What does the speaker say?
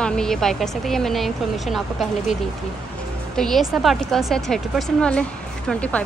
में ये बाय कर सकते हैं। ये मैंने इन्फॉर्मेशन आपको पहले भी दी थी। तो ये सब आर्टिकल्स है 30% वाले, 25।